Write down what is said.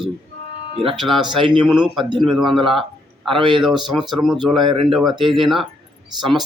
ఈ రక్షణ సైన్యమును 1865వ సంవత్సరము జూలై 2వ తేదీన.